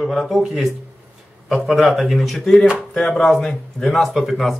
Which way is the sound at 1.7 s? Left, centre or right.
Centre.